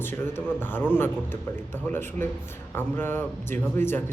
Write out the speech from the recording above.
সেটা যদি আমরা ধারণ না করতে পারি, তাহলে আসলে আমরা যেভাবেই যা।